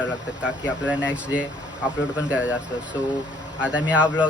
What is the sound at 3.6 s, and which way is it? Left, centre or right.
Speech, centre.